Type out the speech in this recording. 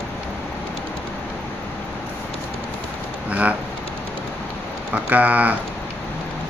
นะฮะ ปากกา